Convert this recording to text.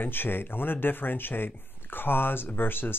I want to differentiate cause versus